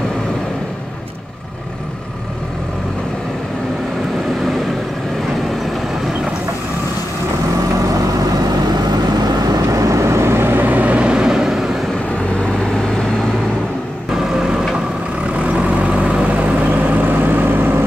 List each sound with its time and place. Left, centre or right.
7.8 s vehicle: right; by 11.8 s centre
12.5 s vehicle: centre
14.1 s vehicle: centre
15.7 s vehicle: right